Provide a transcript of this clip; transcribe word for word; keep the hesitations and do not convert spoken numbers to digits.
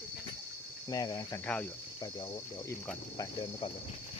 แม่กำลังฉันข้าวอยู่ ไปเดี๋ยวเดี๋ยวอิ่มก่อน ไปเดินไปก่อนเลย